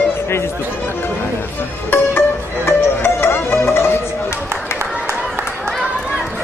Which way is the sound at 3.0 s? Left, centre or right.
Left.